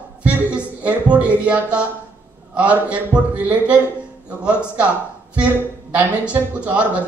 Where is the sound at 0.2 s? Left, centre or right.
Centre.